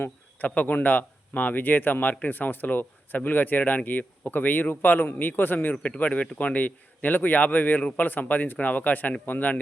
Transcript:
తప్పకుండా మా విజేత మార్కెటింగ్ సంస్థలో సభ్యులుగా చేరడానికి ఒక 1000 రూపాయలు మీకోసం మీరు పెట్టుబడి పెట్టుకోండి. నెలకు 50,000 రూపాయలు సంపాదించుకునే అవకాశాన్ని పొందండి.